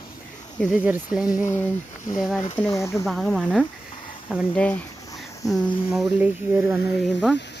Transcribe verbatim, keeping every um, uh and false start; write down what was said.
ഇത് ജെറുസലേം ദേവാലയത്തിന്റെ വേറൊരു ഭാഗമാണ്. അവന്റെ മുകളിലേക്ക് കയറി വന്നു കഴിയുമ്പോൾ.